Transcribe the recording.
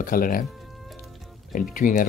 Color ramp, and between that